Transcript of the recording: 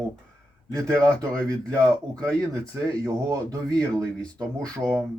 Літераторові для України, це його довірливість, тому що.